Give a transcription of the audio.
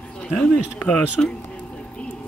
Hello, Mr. Parson.